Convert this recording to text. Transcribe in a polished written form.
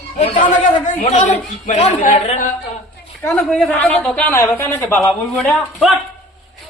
এই কানা গেছে। মনে করে কিক মারি। কানা কই গেছে? কানা তো কানা, এবার কানাকে বালা বলবো রে। হট।